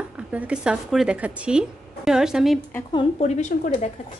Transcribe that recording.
আপনাদেরকে সার্ভ করে দেখাচ্ছি। আমি এখন পরিবেশন করে দেখাচ্ছি।